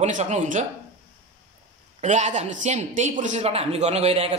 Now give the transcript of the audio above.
पनि सक्नुहुन्छ। र आज हामीले सेम त्यही प्रोसेसबाट हामीले गर्न गइरहेका।